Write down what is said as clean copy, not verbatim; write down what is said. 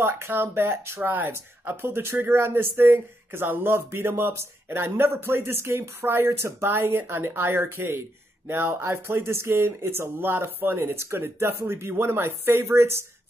Combat Tribes. I pulled the trigger on this thing because I love beat 'em ups, and I never played this game prior to buying it on the iiRcade. Now, I've played this game. It's a lot of fun, and it's going to definitely be one of my favorites.